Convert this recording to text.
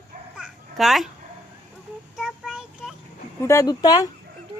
काय? कुठं आहे दुत्ता?